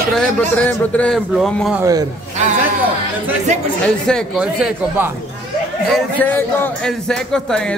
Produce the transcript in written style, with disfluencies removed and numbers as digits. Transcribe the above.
Otro ejemplo, otro ejemplo, otro ejemplo. Vamos a ver. El seco, va. El seco está en el